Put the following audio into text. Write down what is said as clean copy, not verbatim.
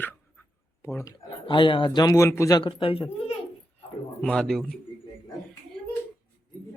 પણ આ જાંબુવન પૂજા કરતા હોય છે ને મહાદેવની.